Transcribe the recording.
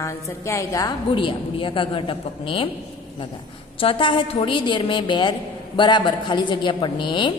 Answer क्या आएगा? बुढ़िया। बुढ़िया का घर टपकने लगा। चौथा है, थोड़ी देर में बैर बराबर खाली जगह पड़ने।